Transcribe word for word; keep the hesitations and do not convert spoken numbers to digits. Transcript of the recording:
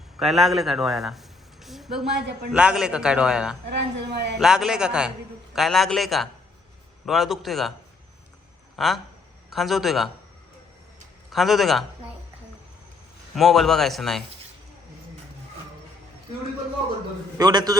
काय लागले का डोळ्याला? बघ माझ्या पण. लागले का काय डोळ्याला? रांजणवाळ्या. लागले का काय? काय लागले का? डोळा दुखतोय का? हा, खांजवतोय का? खांजवतोय का? नाही. मोबाईल बघायचं नाही. एवढ्या तुझं.